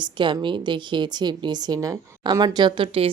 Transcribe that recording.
আমি দেখিয়েছি ইবনে সিনায়। আমার যত টেস্ট।